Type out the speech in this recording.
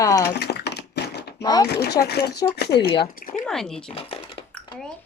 Mavi uçakları çok seviyor. Değil mi anneciğim? Evet.